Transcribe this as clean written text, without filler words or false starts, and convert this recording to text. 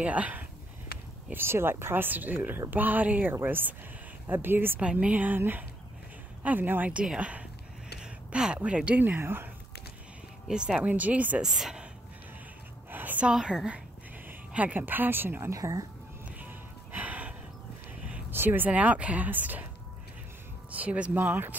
If she like prostituted her body or was abused by men. I have no idea. But what I do know is that when Jesus saw her, had compassion on her, she was an outcast. She was mocked.